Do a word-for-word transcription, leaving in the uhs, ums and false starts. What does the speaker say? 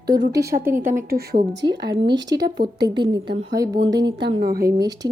তো রুটির সাথে নিতাম একটু সবজি, আর মিষ্টিটা প্রত্যেক দিন নিতাম, হয় বোঁদে নিতাম না হয় মিষ্টি।